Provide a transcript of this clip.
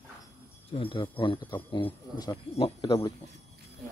Ada pohon ketapung besar. Mau kita beli.